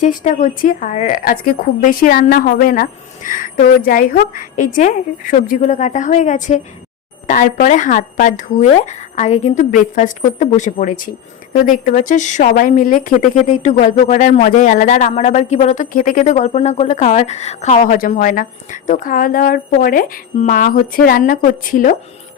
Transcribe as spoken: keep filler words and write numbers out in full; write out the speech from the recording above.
চেষ্টা করছি। আর আজকে খুব বেশি রান্না হবে না। তো যাই হোক, এই যে সবজিগুলো কাটা হয়ে গেছে, তারপরে হাত পা ধুয়ে আগে কিন্তু ব্রেকফাস্ট করতে বসে পড়েছি। তো দেখতে পাচ্ছ সবাই মিলে খেতে খেতে একটু গল্প করার মজাই আলাদা। আর আমার আবার কি বলতো, খেতে খেতে গল্প না করলে খাওয়ার খাওয়া হজম হয় না। তো খাওয়া দাওয়ার পরে মা হচ্ছে রান্না করছিল।